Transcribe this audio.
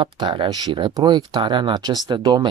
Adaptarea și reproiectarea în aceste domenii.